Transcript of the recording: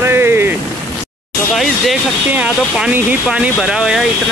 तो गाइस देख सकते हैं यहाँ तो पानी ही पानी भरा हुआ है, इतना।